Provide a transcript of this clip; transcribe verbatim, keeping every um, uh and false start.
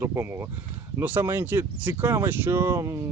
Допомогу. Ну, саме інті- цікаве, що.